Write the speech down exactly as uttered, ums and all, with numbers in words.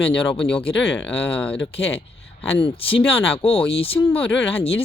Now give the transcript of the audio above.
여러분 여기를 어 이렇게 한 지면하고 이 식물을 한 일.